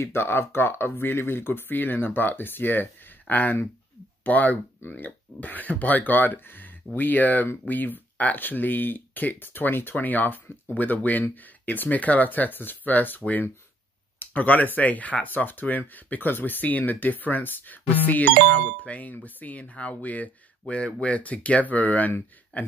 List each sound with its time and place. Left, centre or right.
0.0 s speech: left